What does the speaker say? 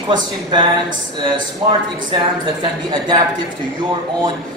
Question banks, smart exams that can be adaptive to your own